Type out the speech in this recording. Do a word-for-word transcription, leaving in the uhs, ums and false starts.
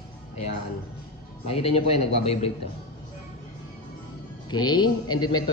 Ayan. Makita nyo po yan, nagva-vibrate to. Okay, and then may